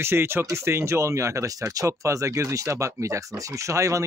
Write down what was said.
Bir şeyi çok isteyince olmuyor arkadaşlar. Çok fazla gözün içine bakmayacaksınız. Şimdi şu hayvanın